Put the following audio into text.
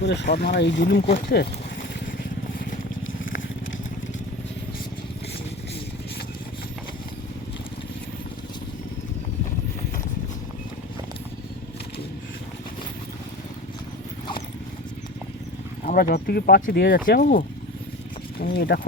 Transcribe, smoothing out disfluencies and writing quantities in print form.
করে সৎ মারা এই জুলুম করছে। আমরা যতটুকু পাচ্ছি দিয়ে যাচ্ছি। হ্যাঁ বাবু, তুমি এটা।